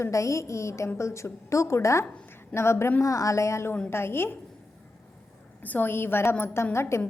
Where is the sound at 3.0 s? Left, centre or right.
Left.